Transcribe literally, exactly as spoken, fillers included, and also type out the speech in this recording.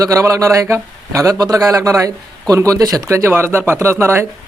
करावा लागणार आहे का? कागदपत्र काय लागणार आहेत? कोणकोणते शेतकऱ्यांचे वारसदार पात्र असणार आहेत?